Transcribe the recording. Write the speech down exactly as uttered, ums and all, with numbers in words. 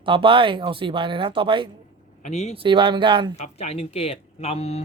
ต่อไปเอาสี่ใบเลยนะ ต่อไป อันนี้ สี่ใบเหมือนกัน ครับจ่ายหนึ่ง gauge นำ